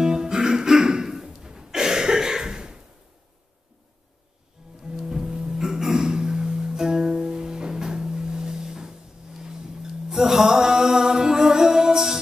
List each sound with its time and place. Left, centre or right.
0.0 s music: right
1.0 s a sound: centre
4.6 s music: right
6.1 s music: right